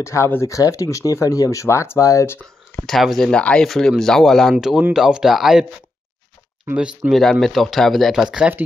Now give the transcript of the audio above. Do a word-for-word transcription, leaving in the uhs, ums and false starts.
Teilweise kräftigen Schneefällen hier im Schwarzwald, teilweise in der Eifel, im Sauerland und auf der Alb müssten wir dann mit doch teilweise etwas kräftigen